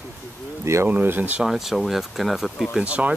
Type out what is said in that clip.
The owner is inside, so we can have a peep inside.